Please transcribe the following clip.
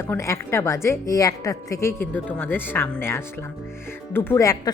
এখন 1টা বাজে, এই 1টার থেকেই কিন্তু তোমাদের সামনে আসলাম। দুপুর 1টার।